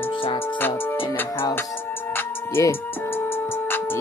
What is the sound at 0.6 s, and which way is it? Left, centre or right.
Music, left.